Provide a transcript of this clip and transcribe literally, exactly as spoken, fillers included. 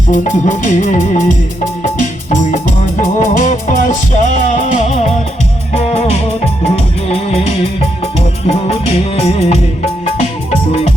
বন্ধুরে তুই বড় পাষাণ, বন্ধুরে, বন্ধুরে তুই।